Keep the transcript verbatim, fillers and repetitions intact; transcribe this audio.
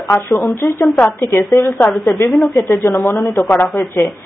আটশো উনত্রিশ জন প্রার্থীকে সিভিল সার্ভিসের বিভিন্ন ক্ষেত্রের জন্য মনোনীত করা হয়েছে।